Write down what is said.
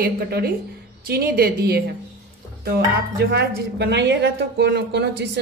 एक कटोरी चीनी दे दिए हैं। तो आप जो है बनाइएगा तो कोनो कोनो चीज़ से।